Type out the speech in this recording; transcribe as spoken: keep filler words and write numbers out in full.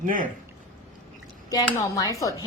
นี่ แกงหน่อไม้สด